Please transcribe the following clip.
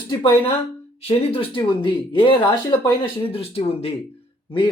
దృష్టి పైన శని దృష్టి ఉంది? ఏ రాశుల పైన శని దృష్టి ఉంది? మీ